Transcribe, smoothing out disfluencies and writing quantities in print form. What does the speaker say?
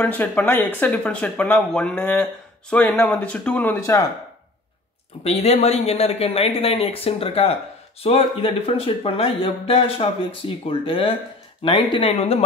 Differentiate பண்ணால் எக்ஸை differentiate பண்ணால் 1. ஸோ என்ன வந்துச்சு? 2ன்னு வந்துச்சா? இப்போ இதே மாதிரி இங்கே என்ன இருக்குது? 99 எக்ஸ்ன்னு இருக்கா? ஸோ இதை டிஃப்ரென்ஷியேட் பண்ணால் f dash of x equal to 99 வந்து.